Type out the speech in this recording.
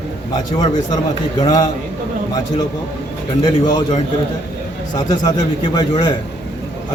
માછીવાડ વિસ્તારમાંથી ઘણા માછી લોકો, ટંડેલ યુવાઓ જોઈન કર્યું છે. સાથે સાથે વિકીભાઈ જોડે.